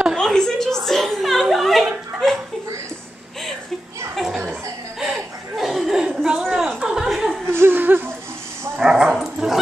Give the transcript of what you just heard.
Oh, he's interested. Crawl around.